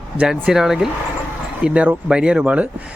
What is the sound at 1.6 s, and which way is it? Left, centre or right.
Speech, centre.